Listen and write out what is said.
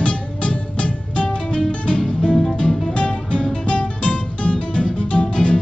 (no speech)